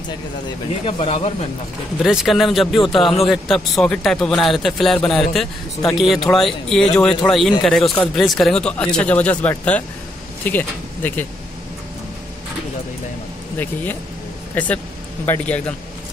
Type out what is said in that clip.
ये क्या बराबर में ना ब्रेज करने में जब भी होता है, हम लोग एक तब सॉकेट टाइप बना रहे थे, फ्लेयर बना रहे थे, ताकि ये थोड़ा ये जो है थोड़ा इन करेगा, उसके बाद ब्रेज करेंगे तो अच्छा ज़बरदस्त बैठता है। ठीक है, देखिए देखिए ये ऐसे बैठ गया एकदम।